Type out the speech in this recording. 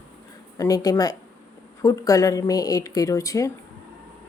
અને તેમાં food colour મેં એડ કર્યો છે.